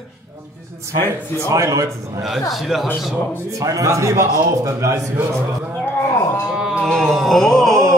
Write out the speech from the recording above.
Zwei Leute sind. Ja, Chile hat schon. Zwei Leute. Mach lieber auf, dann weiß ich was. Oh.